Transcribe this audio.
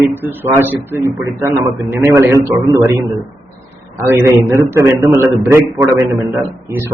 சுவாசித்து இப்படித்தான் நமக்கு நினைவலைகள் தொடர்ந்து வருகின்றது. ஆக இதை நிறுத்த வேண்டும் அல்லது பிரேக் போட வேண்டும் என்றால் ஈஸ்வர.